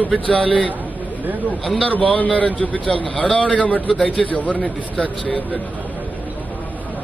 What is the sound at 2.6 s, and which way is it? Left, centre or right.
A man's voice, left.